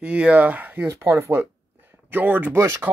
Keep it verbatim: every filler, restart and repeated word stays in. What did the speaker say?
He, uh, he was part of what George Bush called.